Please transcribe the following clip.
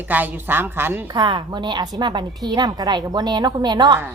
ไกลอยู่สามขัน ค่ะบ่แน่อาจสิมาบ้านเลขที่นำก็ได้ก็บ่แน่เนาะคุณแม่เนาะ จ้า